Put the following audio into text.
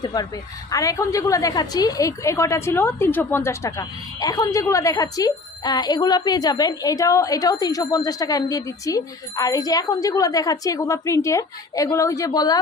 পারবে। আর এখন যেগুলো দেখাচ্ছি, এই কটা ছিল 350 টাকা। এখন যেগুলো দেখাচ্ছি এগুলো পেয়ে যাবেন, এটাও 350 টাকা আমি দিয়ে দিচ্ছি। আর এই যে এখন যেগুলো দেখাচ্ছি এগুলো প্রিন্টের, এগুলো ওই যে বললাম।